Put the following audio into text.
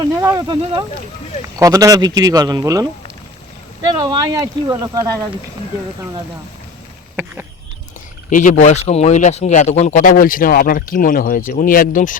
কত টাকা বিক্রি করবেন বলুন? আমি আর কি বলবো, ক টাকা কি দেবে তোমরা দাও। এই যে বয়স্ক মহিলার সঙ্গে এতক্ষণ কথা বলছিলাম, আপনার কি মনে হয়েছে? উনি একদম